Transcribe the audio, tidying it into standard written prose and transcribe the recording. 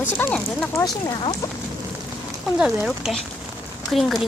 시간이 안 된다고 하시면 혼자 외롭게 그림 그리고.